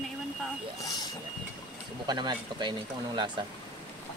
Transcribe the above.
Naiwan pa. Yeah. Subukan naman natin ito kainin kung anong lasa.